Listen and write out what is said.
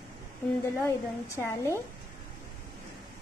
ఇందులో ఇది ఉంచాలి.